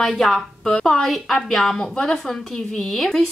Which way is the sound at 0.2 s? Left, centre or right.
Centre.